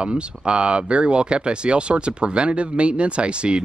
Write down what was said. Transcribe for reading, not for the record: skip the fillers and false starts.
Very well kept. I see all sorts of preventative maintenance. I see